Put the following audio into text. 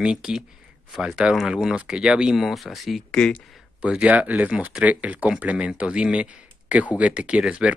Mickey. Faltaron algunos que ya vimos, así que pues ya les mostré el complemento. Dime qué juguete quieres ver.